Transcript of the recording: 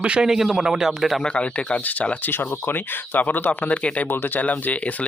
বিষয় নিয়ে কিন্তু মোটামুটি আপডেট আমরা কালেক্টের কাজ চালাচ্ছি সর্বক্ষণই। তো আপাতত আপনাদেরকে এটাই বলতে চাইলাম যে এসএল।